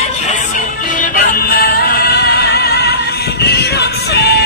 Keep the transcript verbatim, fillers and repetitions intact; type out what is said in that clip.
계속.